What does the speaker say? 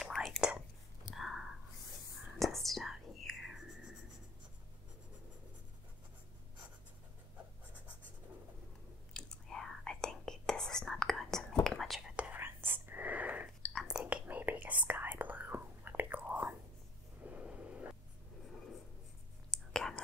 Light. Uh, test it out here. Yeah, I think this is not going to make much of a difference. I'm thinking maybe a sky blue would be cool. Kind of.